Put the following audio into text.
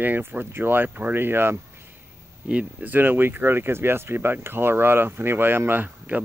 Annual 4th of July party. He's doing a week early because he has to be back in Colorado. Anyway, I'm gonna go.